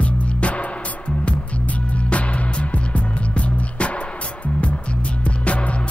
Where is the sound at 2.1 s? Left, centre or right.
Left.